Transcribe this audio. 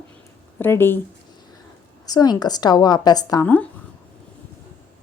Ready. So ఇంకా stove ఆపేస్తాను.